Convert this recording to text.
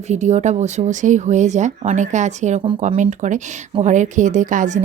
ভিডিওটা বসে বসেই হয়ে যায়। অনেকে আছে এরকম কমেন্ট করে, ঘরের খেয়ে দেয়ে কাজ নেই।